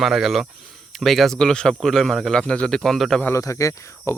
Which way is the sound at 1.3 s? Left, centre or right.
Centre.